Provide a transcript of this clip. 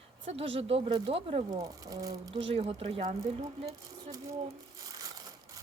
Це дуже добре добриво, дуже його троянди люблять, Забіон.